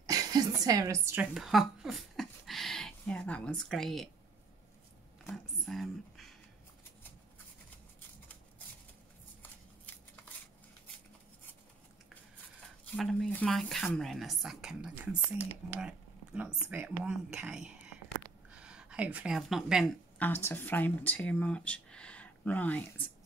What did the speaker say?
Tear a strip off. Yeah, that was great. That's I'm going to move my camera in a second. I can see where it looks a bit wonky. Hopefully I've not been out of frame too much. Right.